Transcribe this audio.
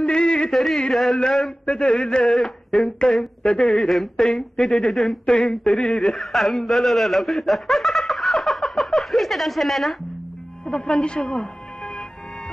Αφήστε τον σε μένα. Θα τον φροντίσω εγώ.